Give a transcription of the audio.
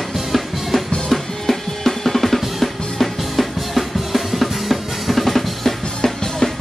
(no speech)